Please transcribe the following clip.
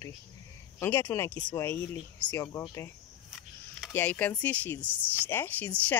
Ongea tu na Kiswahili, usiogope. Yeah, you can see she's shy.